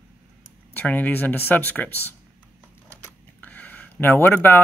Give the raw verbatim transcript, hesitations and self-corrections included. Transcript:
Turning these into subscripts. Now what about